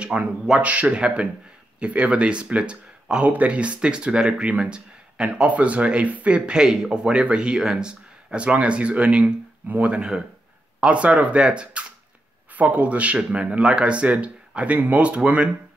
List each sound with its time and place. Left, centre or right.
0.1 s speech: centre